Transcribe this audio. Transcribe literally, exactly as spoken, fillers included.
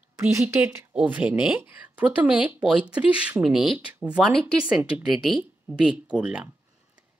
Preheated ওভেনে প্রথমে পঁয়ত্রিশ minute one eighty সেন্টিগ্রেডেই bake করলাম।